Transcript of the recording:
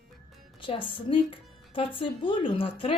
Часник та цибулю натремо.